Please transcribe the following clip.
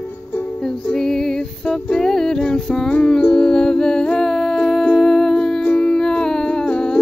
Helps be forbidden from loving.